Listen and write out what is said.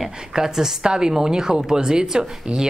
Kad se stavimo u njihovu poziciju.